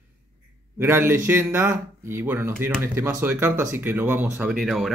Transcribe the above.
Gran leyenda. Y bueno, nos dieron este mazo de cartas, así que lo vamos a abrir ahora.